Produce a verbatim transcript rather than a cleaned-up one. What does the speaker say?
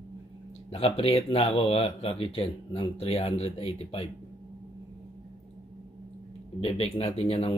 Naka-preheat na ako, ha, ka-kitchen, ng three hundred eighty-five. I-bake natin yan ng